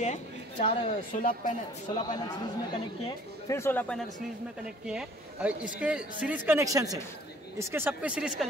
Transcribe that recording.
चार 16 panel series में connect किए हैं, फिर 16 पैनल सीरीज में कनेक्ट किए हैं। और इसके सीरीज कनेक्शन से, इसके सबके सीरीज।